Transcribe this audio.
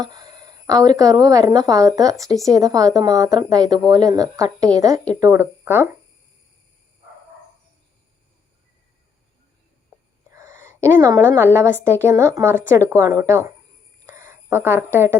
ആ ഒരു കർവ് വരുന്ന ഭാഗത്ത്, സ്റ്റിച്ച് ചെയ്ത ഭാഗത്ത് മാത്രം ഇതുപോലെ ഒന്ന് കട്ട് ചെയ്ത് ഇട്ട് കൊടുക്കാം. ഇനി നമ്മൾ നല്ല വശത്തേക്കൊന്ന് മറിച്ചെടുക്കുവാണ് കേട്ടോ. അപ്പോൾ കറക്റ്റായിട്ട്.